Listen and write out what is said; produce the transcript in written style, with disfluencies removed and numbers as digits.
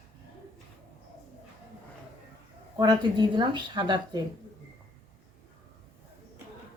কড়াতে দিয়ে দিলাম সাদা তেল।